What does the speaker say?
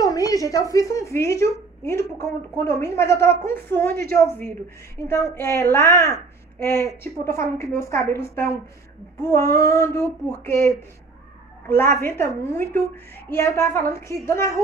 Condomínio, gente, eu fiz um vídeo indo pro condomínio, mas eu tava com fone de ouvido. Então, lá, tipo, eu tô falando que meus cabelos estão voando, porque lá venta muito. E aí eu tava falando que Dona